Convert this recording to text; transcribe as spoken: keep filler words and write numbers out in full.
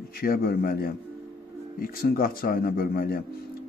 ikiyə bölməliyəm. X-in qat sayına bölməliyəm.